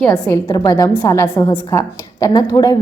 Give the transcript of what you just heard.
असेल तर बदाम सालासहच खा. त्यांना थोडा.